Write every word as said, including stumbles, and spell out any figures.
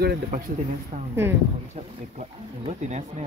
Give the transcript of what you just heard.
కూడా అంతే, పక్షులు తినేస్తా ఉంటాయి కొంచెం ఎక్కువ. ఇంకో తినేస్తున్నాయి.